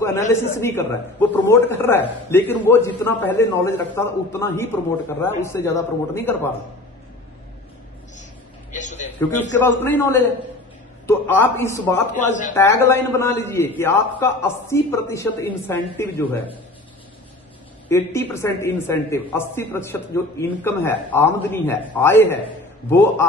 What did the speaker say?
Analysis नहीं कर रहा है, वो प्रमोट कर रहा है, लेकिन वो जितना पहले नॉलेज रखता था उतना ही प्रमोट कर रहा है, उससे ज्यादा प्रमोट नहीं कर पा रहा, क्योंकि उसके पास उतना ही नॉलेज है। तो आप इस बात को आज टैग लाइन बना लीजिए कि आपका 80% इंसेंटिव जो है, 80% इंसेंटिव, 80% जो इनकम है, आमदनी है, आय है, वो।